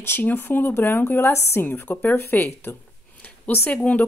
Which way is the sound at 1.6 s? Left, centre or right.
Left.